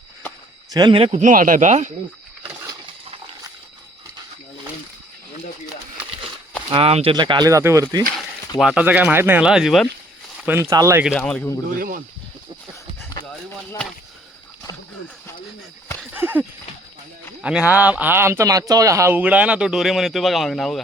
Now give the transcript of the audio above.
चल मेला, कुठनं वाटा येता? हा, आमच्यातल्या काले जाते वरती. वाटाचं काय माहीत नाही मला अजिबात, पण चालला इकडे आम्हाला घेऊन कुठे. आणि हा आमचा मागचा बघा, हा उघडा आहे ना, तो डोरेमॉन येतोय बघा मागं बघा.